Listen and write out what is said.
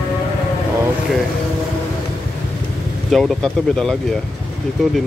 Oke. Jauh dekatnya beda lagi ya. Itu di